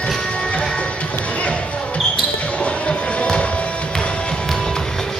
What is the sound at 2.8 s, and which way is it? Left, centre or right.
Music, left.